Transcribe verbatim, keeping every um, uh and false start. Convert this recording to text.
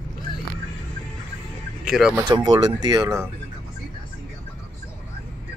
Kira macam volunteer lah.